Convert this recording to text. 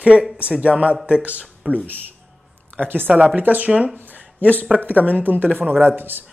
Que se llama TextPlus. Aquí está la aplicación y es prácticamente un teléfono gratis.